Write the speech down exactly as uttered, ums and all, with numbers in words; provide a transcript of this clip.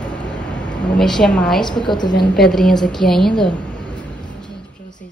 Vou mexer mais, porque eu tô vendo pedrinhas aqui ainda. Gente, pra vocês.